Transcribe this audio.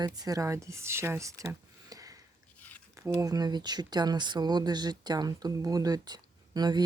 Радість, щастя, повне відчуття насолоди життям. Тут будуть нові.